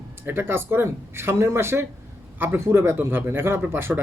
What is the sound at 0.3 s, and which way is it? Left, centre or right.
A man's voice, right.